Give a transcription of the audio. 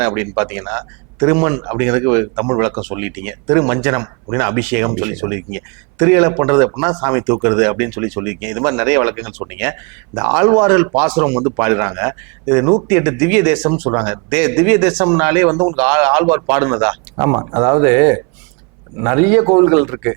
அப்படின்னு பார்த்தீங்கன்னா திருமண் அப்படிங்கிறதுக்கு தமிழ் விளக்கம் சொல்லிட்டீங்க. திருமஞ்சனம் அப்படின்னு அபிஷேகம் சொல்லியிருக்கீங்க. திருஎலை பண்றது அப்படின்னா சாமி தூக்குறது அப்படின்னு சொல்லியிருக்கீங்க. இது மாதிரி நிறைய விளக்கங்கள் சொன்னீங்க. இந்த ஆழ்வார்கள் பாசுரம் வந்து பாடுறாங்க. இது 108 திவ்ய தேசம்னு சொல்றாங்க. திவ்ய தேசம்னாலே வந்து உங்களுக்கு ஆழ்வார் பாடுனதா? ஆமா, அதாவது நிறைய கோவில்கள் இருக்கு.